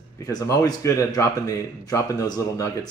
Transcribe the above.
Because I'm always good at dropping those little nuggets.